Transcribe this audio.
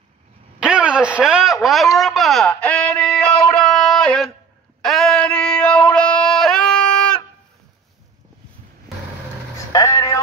Give us a shout while we're about. Any old iron, any old iron. Any